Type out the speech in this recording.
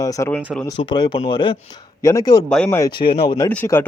Saravanan sir வந்து சூப்பராகவே பண்ணுவார். எனக்கே ஒரு பயமாயிடுச்சு. ஏன்னா அவர் நடித்து காட்டுவார்.